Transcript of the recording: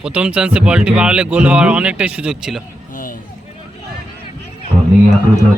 প্রথম চান্সে বলটি বাড়ালে গোল হওয়ার অনেকটাই সুযোগ ছিল। নিয়ে।